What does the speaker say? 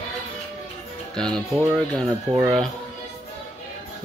Goniopora, Goniopora.